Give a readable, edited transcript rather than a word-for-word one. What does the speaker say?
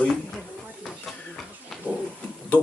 Bon.